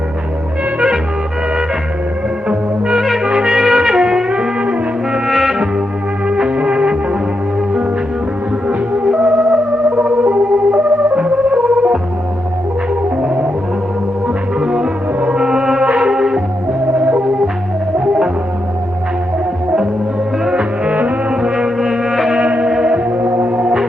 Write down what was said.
(no speech)